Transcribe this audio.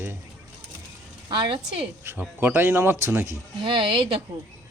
আর আছে? সব কটাই নামাচ্ছ নাকি? হ্যাঁ, এই দেখো।